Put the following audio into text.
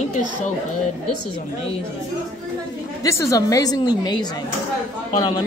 Ink is so good. This is amazing. This is amazingly amazing. Hold on, let me.